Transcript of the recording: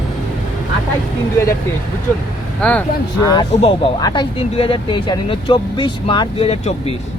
28/3/2023, বুঝছো? হ্যাঁ। আর উবাও, উবাও, 28/3/2023 আর ইনো 24 মার্চ 2024।